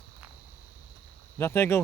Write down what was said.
Dlatego.